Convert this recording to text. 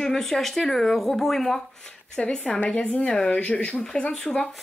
Je me suis acheté le Robot et moi. Vous savez, c'est un magazine, je vous le présente souvent.